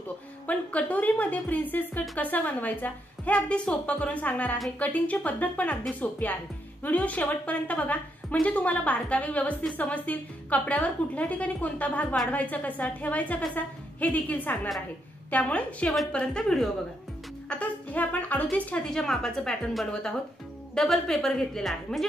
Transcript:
पण कटोरीमध्ये princess cut कसा बनवायचा हे अगदी सोपं करून सांगणार आहे. कटिंगची पद्धत पण अगदी सोपी आहे. व्हिडिओ शेवटपर्यंत बघा, म्हणजे तुम्हाला बारकावे व्यवस्थित समजतील. कपड्यावर कुठल्या ठिकाणी कोणता भाग वाढवायचा कसा, ठेवायचा कसा हे देखील सांगणार आहे. त्यामुळे शेवटपर्यंत व्हिडिओ बघा. आता हे आपण 38 छातीच्या मापाचं पॅटर्न बनवत आहोत. डबल पेपर घेतलेला आहे, म्हणजे.